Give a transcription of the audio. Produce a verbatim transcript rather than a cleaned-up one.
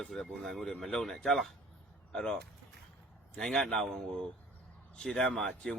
ဆိုတဲ့ပုံစံမျိုးတွေမလုပ်နဲ့ကြားလား။အဲ့တော့နိုင်ငံတာဝန်ကိုရှေ့တန်းမှာကျင့်။